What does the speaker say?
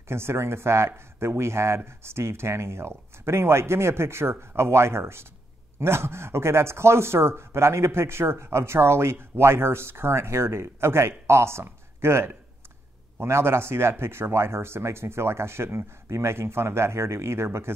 considering the fact that we had Steve Taneyhill. But anyway, give me a picture of Whitehurst. No, okay, that's closer, but I need a picture of Charlie Whitehurst's current hairdo. Okay, awesome, good. Well, now that I see that picture of Whitehurst, it makes me feel like I shouldn't be making fun of that hairdo either, because